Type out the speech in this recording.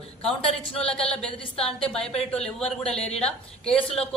Counter ఇచ్చిన వాళ్ళకల్లా బెదిరిస్తా అంటే భయపడేటోళ్ళు ఎవ్వరు కూడా లేరు. కేసులకు.